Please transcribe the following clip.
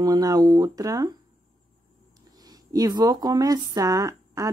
Uma na outra. E vou começar a